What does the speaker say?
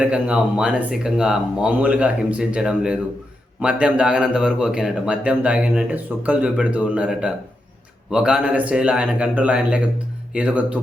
శారీరకంగా మానసికంగా మామూలుగా హింసించడం లేదు. మద్యం తాగనంత వరకు ఓకేనట, మద్యం తాగినంటే సుక్కలు చూపెడుతూ ఉన్నారట. ఒకానొక స్టేజ్లో ఆయన కంట్రోల్ ఆయన లేక ఏదో ఒక.